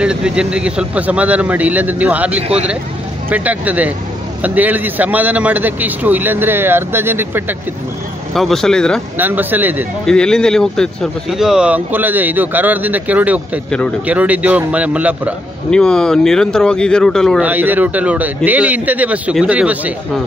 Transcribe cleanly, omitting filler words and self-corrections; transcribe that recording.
ಹೇಳ್ತೀವಿ ಜನರಿಗೆ ಸ್ವಲ್ಪ ಸಮಾಧಾನ ಮಾಡಿ, ಇಲ್ಲಾಂದ್ರೆ ನೀವು ಹಾರ್ಲಿಕ್ಕೆ ಹೋದ್ರೆ ಪೆಟ್ಟಾಗ್ತದೆ ಅಂತ ಹೇಳಿದ್ವಿ. ಸಮಾಧಾನ ಮಾಡೋದಕ್ಕೆ ಇಷ್ಟು, ಇಲ್ಲಾಂದ್ರೆ ಅರ್ಧ ಜನರಿಗೆ ಪೆಟ್ಟಾಗ್ತಿತ್ತು. ತಾವು ಬಸ್ಸಲ್ಲೇ ಇದ್ರಾ? ನಾನು ಬಸ್ಸಲ್ಲೇ ಇದ್ದೆ. ಇದು ಎಲ್ಲಿಂದ ಎಲ್ಲಿ ಹೋಗ್ತಾ ಇತ್ತು ಸರ್ ಬಸ್? ಇದು ಅಂಕೋಲದ, ಇದು ಕಾರವಾರದಿಂದ ಕೆರೋಡಿ ಹೋಗ್ತಾ ಇತ್ತು. ಕೆರೋಡಿ. ಕೆರೋಡಿ ಮಲ್ಲಾಪುರ. ನೀವು ನಿರಂತರವಾಗಿ ಇದೇ ರೂಟಲ್ಲಿ ಓಡಾಡ್ತೀರಾ? ಇದೇ ರೂಟಲ್ಲಿ ಓಡ, ಡೈಲಿ ಇಂಥದ್ದೇ ಬಸ್ಸು, ಗುಜರಿ ಬಸ್ಸೇ.